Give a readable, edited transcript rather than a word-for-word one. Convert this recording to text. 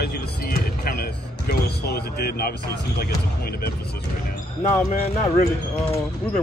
You to see it kind of go as slow as it did, and obviously it seems like it's a point of emphasis right now. No, man, not really. We've been